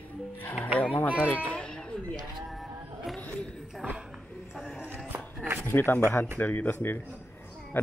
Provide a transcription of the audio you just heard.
Nah, ayo Mama tarik. Ini tambahan dari kita sendiri.